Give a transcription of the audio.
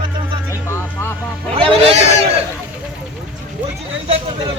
বলছি এই।